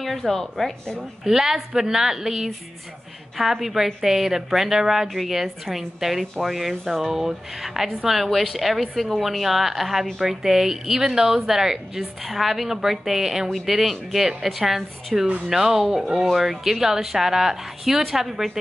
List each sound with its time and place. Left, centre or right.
0.0 s a woman's voice: centre
1.2 s a woman's voice: centre
15.2 s speech: right
15.5 s a woman's voice: centre